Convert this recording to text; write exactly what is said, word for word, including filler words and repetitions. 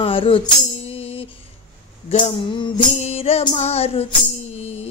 Maruti Gambhira Maruti.